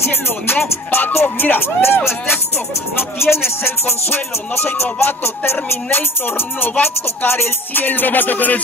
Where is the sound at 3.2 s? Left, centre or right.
Left.